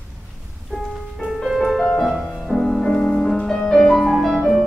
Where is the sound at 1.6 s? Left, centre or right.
Centre.